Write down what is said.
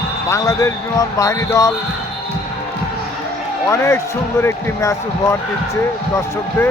বাংলাদেশ বিমান বাহিনী দল অনেক সুন্দর একটি ম্যাচ উপহার দিচ্ছে দর্শকদের।